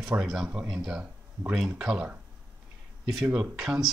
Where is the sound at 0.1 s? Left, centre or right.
Centre.